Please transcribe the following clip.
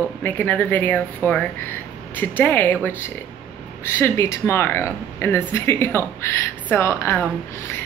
Make another video for today, which should be tomorrow in this video. So.